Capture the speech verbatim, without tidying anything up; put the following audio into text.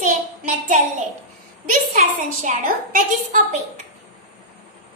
A metal lid. This has a shadow that is opaque.